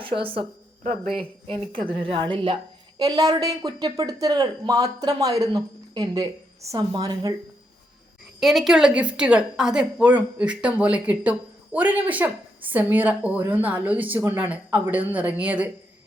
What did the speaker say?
ആശ്വാസം. റബ്ബേ, എനിക്കതിനൊരാളില്ല. എല്ലാവരുടെയും കുറ്റപ്പെടുത്തലുകൾ മാത്രമായിരുന്നു എന്റെ സമ്മാനങ്ങൾ. എനിക്കുള്ള ഗിഫ്റ്റുകൾ അതെപ്പോഴും ഇഷ്ടം പോലെ കിട്ടും. ഒരു നിമിഷം സമീറ ഓരോന്ന് ആലോചിച്ചുകൊണ്ടാണ് അവിടെ നിന്നിറങ്ങിയത്.